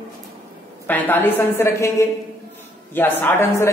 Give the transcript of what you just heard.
45 अंश रखेंगे या 60 अंश।